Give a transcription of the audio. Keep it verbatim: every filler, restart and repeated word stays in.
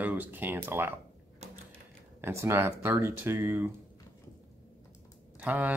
Those cancel out. And so now I have thirty-two times.